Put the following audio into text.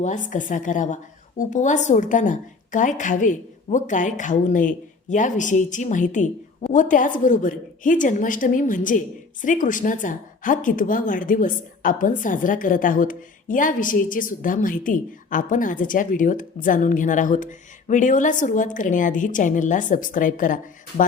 उपवास कसा करावा, उपवास सोडताना काय खावे व काय खाऊ नये याविषयीची माहिती व त्याचबरोबर ही जन्माष्टमी म्हणजे श्रीकृष्णाचा हा कितवा वाढदिवस आपण साजरा करत आहोत याविषयीची सुद्धा माहिती आपण आजच्या व्हिडिओत जाणून घेणार आहोत. व्हिडिओला सुरुवात करण्याआधी चॅनलला सबस्क्राईब करा.